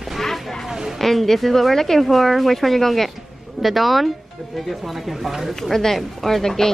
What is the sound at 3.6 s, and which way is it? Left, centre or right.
Speech, centre.